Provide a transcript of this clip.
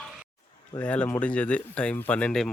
வேலை முடிஞ்சது. டைம் 12.